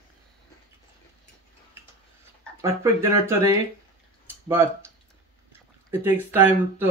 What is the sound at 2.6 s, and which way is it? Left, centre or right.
Speech, centre.